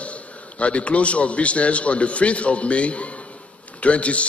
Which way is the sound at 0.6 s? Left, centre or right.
Left.